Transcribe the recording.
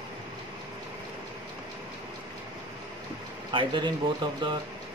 Either in both of the